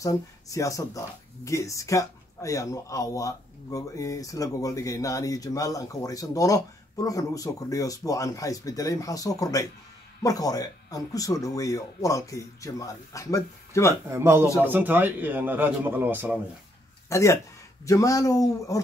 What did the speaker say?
Siyaasadda geeska ayaanu caawa isla gogol dhigaynaa, aniyo Jamaal aan ka waraysan doono bal wuxuu nagu soo kordhiyo usbuucan, maxaa isbedelay, maxaa soo kordhay. Marka hore aan ku soo dhaweeyo walaalkay Jamaal Axmed. Jamaal. Maad waa mahadsan tahay. Raadiyo Maqal waa salaamaya. Aad iyo aad, Jamaalow.